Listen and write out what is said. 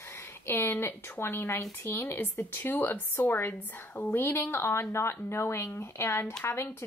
In 2019 is the Two of Swords, leaning on not knowing and having to